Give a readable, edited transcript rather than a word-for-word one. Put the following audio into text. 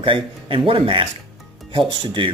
Okay, and what a mask helps to do.